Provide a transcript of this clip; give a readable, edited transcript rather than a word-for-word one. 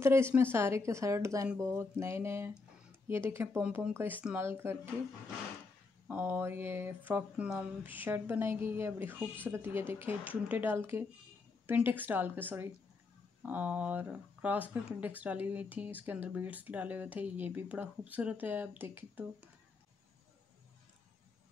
तरह इसमें सारे के सारे डिज़ाइन बहुत नए नए हैं। ये देखें पॉम पॉम का इस्तेमाल करके और ये फ्रॉक नुमा शर्ट बनाई गई है, बड़ी खूबसूरत। ये देखें चुनटे डाल के, पिंटेक्स डाल के सॉरी, और क्रॉस पे पिंटेक्स डाली हुई थी, इसके अंदर बीड्स डाले हुए थे। ये भी बड़ा खूबसूरत है, आप देखें तो।